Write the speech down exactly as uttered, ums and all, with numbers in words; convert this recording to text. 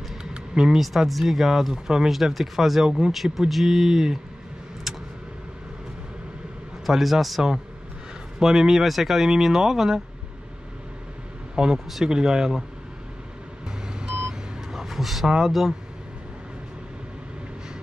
M M I está desligado. Provavelmente deve ter que fazer algum tipo de atualização. Bom, a M M I vai ser aquela M M I nova, né? Ó, não consigo ligar ela. Uma fuçada.